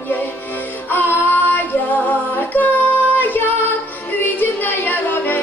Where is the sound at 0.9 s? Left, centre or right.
Left.